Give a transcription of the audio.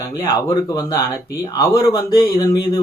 அவருக்கு வந்து அனுப்பி அவர் வந்து இதன் மீது.